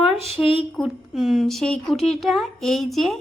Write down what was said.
সেই কুটিরটা এই যে।